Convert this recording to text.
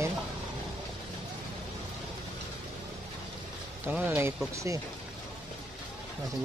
Tanga na ng epoxy.